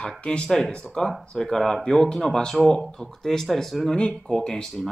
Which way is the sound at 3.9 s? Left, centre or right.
Centre.